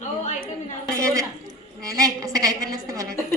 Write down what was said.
नाही नाही, असं काही पण नसतं मला.